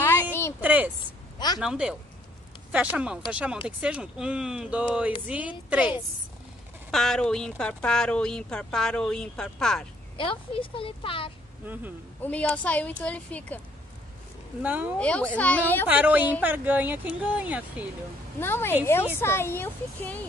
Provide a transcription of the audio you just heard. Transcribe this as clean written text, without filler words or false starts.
Par, ímpar. Três. Ah. Não deu. Fecha a mão, fecha a mão. Tem que ser junto. 1, 2 e 3. Par ou ímpar, par ou ímpar, par ou ímpar, par. Eu escolhi par. Uhum. O Miguel saiu, então ele fica. Não, Eu saí, eu não, par ou fiquei. ímpar ganha quem ganha, filho. Não, mãe, Quem eu fica? saí, eu fiquei.